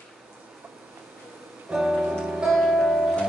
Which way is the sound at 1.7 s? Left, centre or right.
Centre.